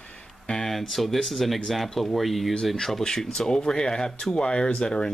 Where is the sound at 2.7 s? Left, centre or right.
Centre.